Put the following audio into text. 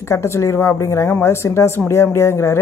கட்ட சொல்லிடுவான் அப்படிங்கிறாங்க. மதுரை சின்ராசு முடியாது முடியாதுங்கிறாரு.